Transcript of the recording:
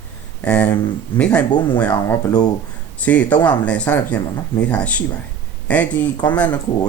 အဲမေးခိုင်ပိုးမဝင်အောင်ရောဘယ်လိုဆေးသုံးရမလဲစသဖြင့်ပေါ့နော်မေးထားရှိပါတယ်။အဲဒီ comment တစ်ခုကို